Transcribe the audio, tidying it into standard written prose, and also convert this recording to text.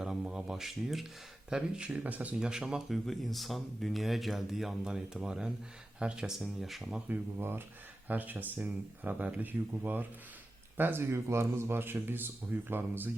Yaranmağa başlayır. Təbii ki, məsəl üçün yaşamaq hüququ insan dünyaya gəldiyi andan etibarən hər kəsin yaşamaq hüququ var, hər kəsin bərabərlik hüququ var. Bəzi hüquqlarımız var ki, biz o hüquqlarımızı